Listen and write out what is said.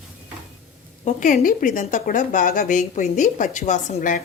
Okay అండి, ఇప్పుడు ఇదంతా కూడా బాగా వేగిపోయింది, పచ్చివాసన.